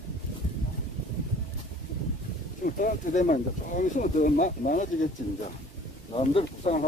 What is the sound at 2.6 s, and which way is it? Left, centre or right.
Speech, left.